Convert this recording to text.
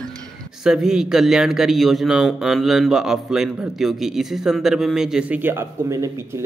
सभी कल्याणकारी योजनाओं ऑनलाइन व ऑफलाइन भर्तियों की। इसी संदर्भ में जैसे कि आपको मैंने पिछले।